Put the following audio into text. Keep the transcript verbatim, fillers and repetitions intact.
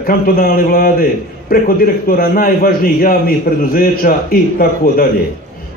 Kantonalne vlade, preko direktora najvažnijih javnih preduzeća i tako dalje.